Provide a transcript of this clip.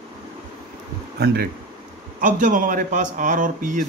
100। अब जब हमारे पास आर और पी ये